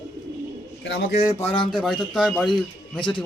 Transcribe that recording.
কেন আমাকে পায়রা আনতে বাড়ি থাকতে হয়, বাড়ির মেসে ঠিক।